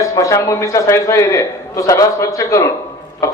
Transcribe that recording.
स्मशानभूमीच्या साईडचा एरिया आहे तो सगळा स्वच्छ करून.